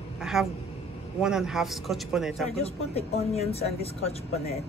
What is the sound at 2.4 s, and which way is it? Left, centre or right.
Speech, centre.